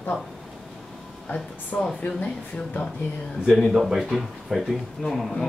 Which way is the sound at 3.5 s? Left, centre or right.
Centre.